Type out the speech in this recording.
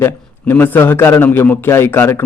ನಿಮ್ಮ ಸಹಕಾರ ನಮಗೆ ಮುಖ್ಯ. ಈ ಕಾರ್ಯಕ್ರಮ.